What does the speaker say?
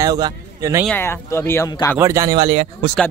होगा, जो नहीं आया तो अभी हम कागवड़ जाने वाले हैं, उसका।